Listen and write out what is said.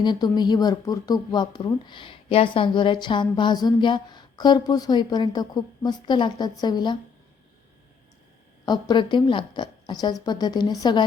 तुम्हीही भरपूर तूप वापरून या सांजोऱ्या छान भाजून घ्या. खरपूस होईपर्यंत खूप मस्त लागतात, चवीला अप्रतिम लागतात. अशाच पद्धतीने सगळ्या.